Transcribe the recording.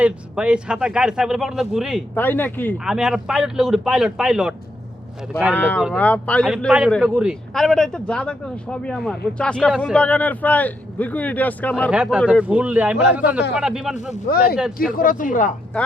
ভাই, এই ছাতা গাড়ি সাইকেল পকেটে ঘুরি। তাই নাকি? আমি আর পাইলট লোক ঘুরি, পাইলট পাইলট গাড়ি লোক ঘুরি। বাবা, পাইলট লয়ে আমি পাইলট ঘুরে। লোক ঘুরি। আরে বেটা, এই তো যা দেখতেছো সবই আমার, বুঝছো? আজকে ফুল কি আছে? বাগানের প্রায় 2 কোটি টাকা আজকে আমার হ্যাঁ, তা তো পকেটে। ফুল আমি বললাম কটা বিমান ওই, কি করো তোমরা?